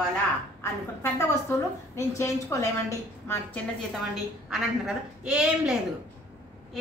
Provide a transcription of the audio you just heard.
అనుకుని పెద్ద వస్తువులు నేను చేయించుకోలేమండి, మాకు చిన్న జీతం అండి అని అంటున్నారు కదా. ఏం లేదు.